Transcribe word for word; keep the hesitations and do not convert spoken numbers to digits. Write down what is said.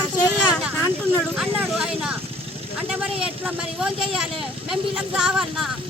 అంటున్నాడు అన్నాడు ఆయన. అంటే మరి ఎట్లా మరి ఓన్ చేయాలి మేము? వీళ్ళకి కావాలనా?